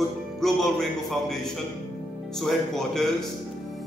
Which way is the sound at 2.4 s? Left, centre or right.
Centre.